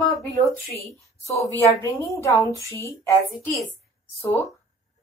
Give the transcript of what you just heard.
Below 3, so we are bringing down 3 as it is. So